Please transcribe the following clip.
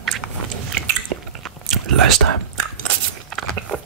Last time.